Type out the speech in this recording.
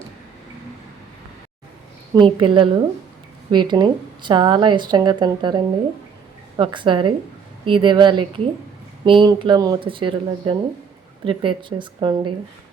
మీ పిల్లలు వీటిని చాలా ఇష్టంగా తింటారండి. ఒకసారి ఈ దివాళీకి మీ ఇంట్లో మోతీచూరు లడ్డూని ప్రిపేర్ చేసుకోండి.